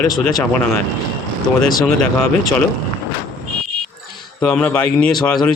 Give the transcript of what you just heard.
সোজা চাঁপাডাঙ্গায় তোমাদের সঙ্গে দেখা হবে, চলো। তো আমরা বাইক নিয়ে সরাসরি।